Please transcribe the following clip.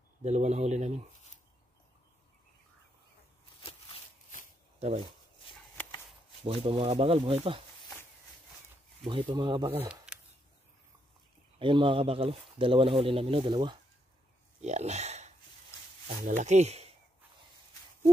Dalawa na huli namin. Tabay. Buhay pa mga kabakal, buhay pa. Buhay pa mga kabakal. Ayun mga kabakal, oh. Dalawa na huli namin, oh, dalawa. Yan. Ang lalaki.